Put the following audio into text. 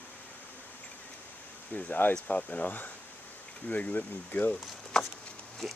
His eyes popping off. He's like, let me go.